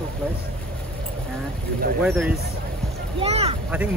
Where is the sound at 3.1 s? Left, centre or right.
Centre.